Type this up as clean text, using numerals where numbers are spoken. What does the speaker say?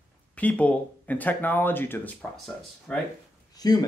people and technology to this process, right?